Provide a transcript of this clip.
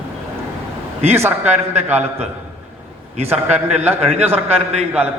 ഈ സർക്കാരിന്റെ കാലത്ത്, ഈ സർക്കാരിന്റെ അല്ല, കഴിഞ്ഞ സർക്കാരിന്റെയും കാലത്ത്.